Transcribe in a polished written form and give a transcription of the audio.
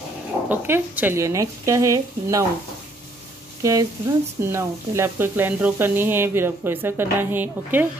Okay, चलिए next क्या है, 9। क्या है स्टूडेंट्स, 9। पहले आपको एक लाइन ड्रॉ करनी है, फिर आपको ऐसा करना है। ओके।